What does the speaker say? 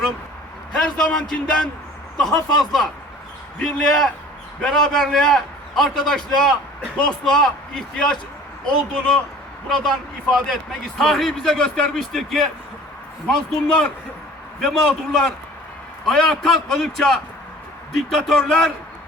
Her zamankinden daha fazla birliğe, beraberliğe, arkadaşlığa, dostluğa ihtiyaç olduğunu buradan ifade etmek istiyorum. Tarih bize göstermiştir ki mazlumlar ve mağdurlar ayağa kalkmadıkça diktatörler